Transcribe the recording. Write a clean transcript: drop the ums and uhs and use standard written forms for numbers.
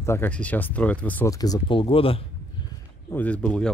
Так как сейчас строят высотки за полгода. Ну, здесь был я.